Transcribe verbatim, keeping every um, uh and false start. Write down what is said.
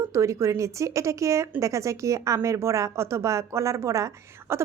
তৈরি করে নিচ্ছি। এটাকে দেখা যায় কি আমের বড়া অথবা কলার বড়া অথবা।